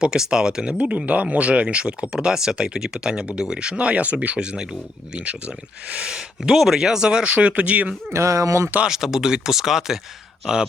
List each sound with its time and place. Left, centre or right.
0.0 s speech: centre
0.8 s speech: right
8.1 s speech: right
8.9 s speech: centre